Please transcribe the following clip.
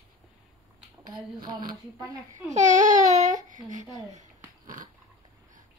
Apalagi kalau masih panas. Kental.